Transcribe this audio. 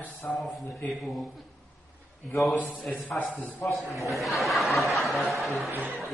Some of the people ghosts as fast as possible. But